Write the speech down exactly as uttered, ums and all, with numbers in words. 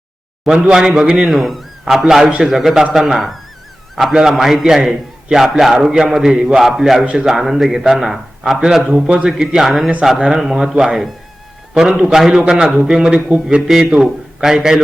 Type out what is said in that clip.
बंधू आणि भगिनींनो, आपलं आयुष्य जगत असताना आपल्याला माहिती आहे की आपल्या आरोग्यामध्ये व आपल्या आयुष्याचा आनंद घेताना आपल्याला झोपेचं किती अनन्यसाधारण महत्त्व आहे. परंतु काही लोकांना झोपेमध्ये खूप व्यत्यय येतो, काही काही.